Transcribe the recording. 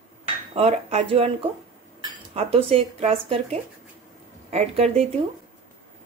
और अजवाइन को हाथों से क्रश करके ऐड कर देती हूँ।